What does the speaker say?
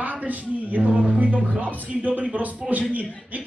Páteční, je to o takovým tom chlapským dobrým rozpoložení.